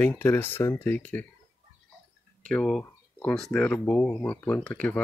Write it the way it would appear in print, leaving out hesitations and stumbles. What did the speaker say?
Bem interessante aí que eu considero boa, uma planta que